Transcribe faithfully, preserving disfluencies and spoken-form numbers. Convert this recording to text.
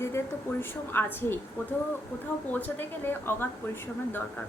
নিজেদের তো পরিশ্রম আছেই, কোথাও কোথাও পৌঁছাতে গেলে অগাধ পরিশ্রমের দরকার।